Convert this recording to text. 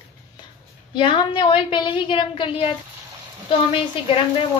यहाँ हमने ऑयल पहले ही गर्म कर लिया था, तो हमें इसे गरम गरम।